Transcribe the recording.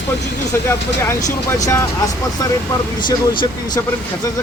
25 दिवसाच्या आतमध्ये 80 रुपयाच्या आसपासचा रेट पार 150, 200, 300पर्यंत खताचं.